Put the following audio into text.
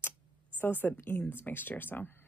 Salsa beans mixture, so.